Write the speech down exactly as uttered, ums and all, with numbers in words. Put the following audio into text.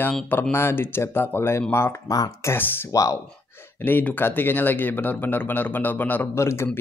Yang pernah dicetak oleh Marc Marquez. Wow. Ini Ducati kayaknya lagi benar-benar benar-benar benar bergembira.